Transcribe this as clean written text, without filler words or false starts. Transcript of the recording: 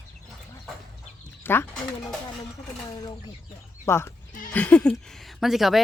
จ้ะ นี่มันชานมเข้าไปในโรงเห็ดเนี่ย บอก มันจะเข้าไป